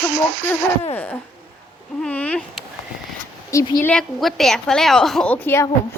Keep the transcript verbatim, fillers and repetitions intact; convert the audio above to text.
Smoker อื้อหือ E P แรกกูก็แตกซะแล้ว โอเคครับผม